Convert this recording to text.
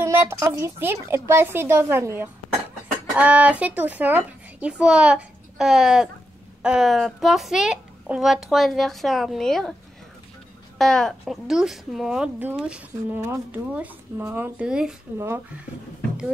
Mettre invisible et passer dans un mur. C'est tout simple. Il faut penser, on va traverser un mur. Doucement, doucement, doucement, doucement.